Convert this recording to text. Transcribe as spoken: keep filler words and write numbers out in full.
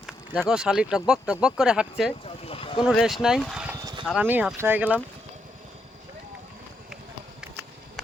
দেখো শালি টকবক টকবক করে হাঁটছে, কোনো রেস্ট নাই। আর আমি হাফসায় গেলাম।